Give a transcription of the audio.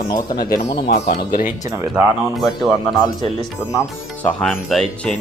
నూతన దినమును మాకు అనుగ్రహించిన విధానమును బట్టి వందనాలు చెల్లిస్తున్నాం. సహాయం దయచేయండి.